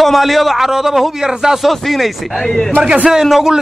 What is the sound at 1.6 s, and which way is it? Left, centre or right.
Speech, centre.